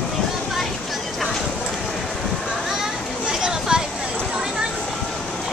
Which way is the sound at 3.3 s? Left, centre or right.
Centre.